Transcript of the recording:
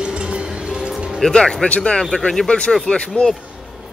Итак, начинаем такой небольшой флешмоб.